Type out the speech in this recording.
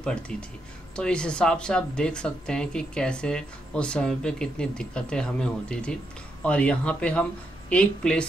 पड़ती थी। तो इस हिसाब से आप देख सकते हैं कि कैसे उस समय पे कितनी दिक्कतें हमें होती थी। और यहाँ पे हम एक प्लेस।